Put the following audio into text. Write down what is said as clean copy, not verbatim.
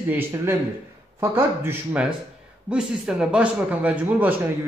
Değiştirilebilir. Fakat düşmez. Bu sistemde başbakan ve cumhurbaşkanı gibi.